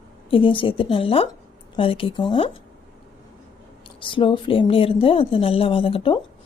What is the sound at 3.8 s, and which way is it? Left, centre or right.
Speech, left.